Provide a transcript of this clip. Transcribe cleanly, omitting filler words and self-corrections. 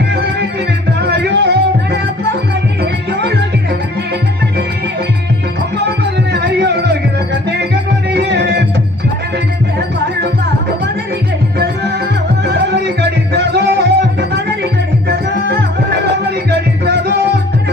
வீட்டில் நின்றாயோ? அப்பா மகனே ஐயோ லோகித கண்ணே கண்மணியே. பதறி கடித்ததோ? பதறி கடித்ததோ? பதறி கடித்ததோ? பதறி கடித்ததோ?